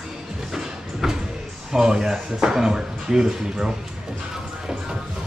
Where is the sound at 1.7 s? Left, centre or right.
Centre.